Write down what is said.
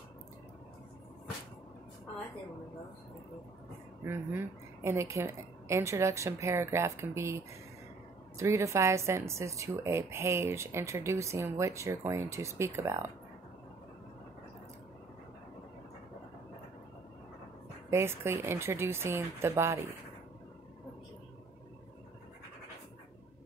Oh, I did one of those, I think. Mm-hmm. And it can, introduction paragraph can be 3 to 5 sentences to a page introducing what you're going to speak about. Basically introducing the body. Okay.